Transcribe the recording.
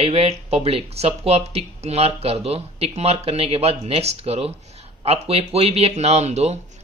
Private, public, सबको आप tick mark कर दो। टिक मार्क करने के बाद नेक्स्ट करो। आपको एक कोई भी एक नाम दो।